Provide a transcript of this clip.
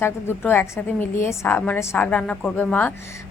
শাক দুটো একসাথে মিলিয়ে মানে শাক রান্না করবে মা।